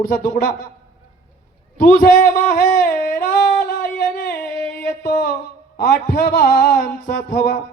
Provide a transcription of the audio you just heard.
पुढचा तुकडा. तुझे माहेराला येणे येतो आठवांचा थवा.